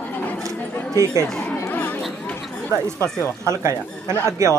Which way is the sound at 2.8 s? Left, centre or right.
Right.